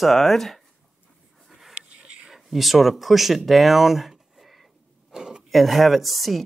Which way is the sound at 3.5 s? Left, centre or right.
Centre.